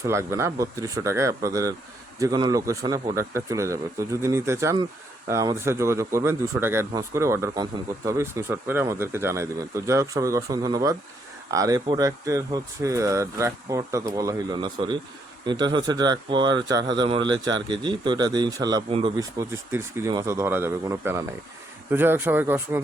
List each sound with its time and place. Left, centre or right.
0.0 s speech: centre